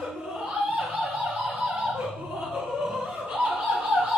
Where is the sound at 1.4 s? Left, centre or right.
Right.